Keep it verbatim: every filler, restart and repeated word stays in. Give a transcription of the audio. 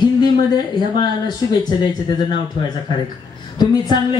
हिंदीमध्ये ह्या बाळाला शुभेच्छा द्यायच्या, त्याचं नाव ठेवायचा कार्यक्रम. तुम्ही चांगले.